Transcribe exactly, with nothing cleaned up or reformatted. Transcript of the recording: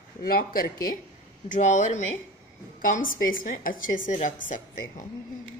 Lock करके drawer में कम space में अच्छे से रख सकते हो।